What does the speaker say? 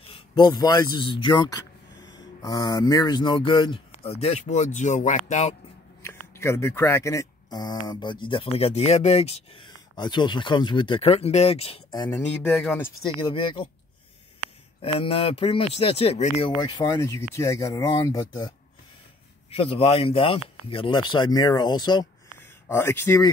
Both visors are junk. Mirror's no good. Dashboard's whacked out. It's got a big crack in it. But you definitely got the airbags. It also comes with the curtain bags and the knee bag on this particular vehicle. And pretty much that's it. Radio works fine. As you can see, I got it on, but shut the volume down. You got a left side mirror also. Exterior.